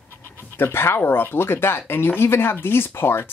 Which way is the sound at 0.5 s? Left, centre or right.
Left.